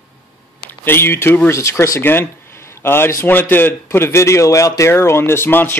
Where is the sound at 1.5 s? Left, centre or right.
Left.